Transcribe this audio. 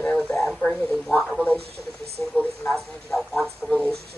With the Emperor here, they want a relationship. If you're single, there's a masculine energy that wants a relationship.